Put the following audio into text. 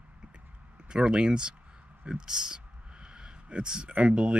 Orleans. It's unbelievable.